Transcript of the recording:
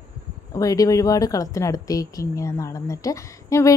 വെടി വഴിപാട് കളത്തിനടുത്തേക്ക് ഇങ്ങനെ നടന്നിട്ട് ഞാൻ.